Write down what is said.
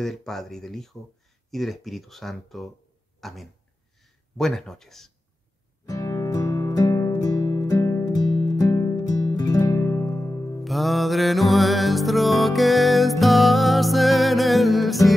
Del Padre y del Hijo y del Espíritu Santo. Amén. Buenas noches. Padre nuestro que estás en el cielo.